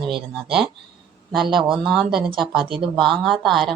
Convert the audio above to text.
വരുന്നത്. നല്ല ഒന്നാം തന്നെ ചപ്പാത്തി. ഇത് വാങ്ങാത്ത ആരും.